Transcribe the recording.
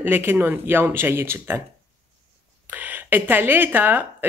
لكنهم يوم جيد جدا. الثلاثة.